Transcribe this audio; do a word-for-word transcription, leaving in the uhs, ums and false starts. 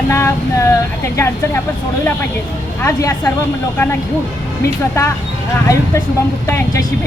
त्यांना अ, त्यांच्या अडचणी आपण सोडवल्या पाहिजेत. आज या सर्व लोकांना घेऊन मी स्वतः अ, आयुक्त शुभम गुप्ता यांच्याशी भेट.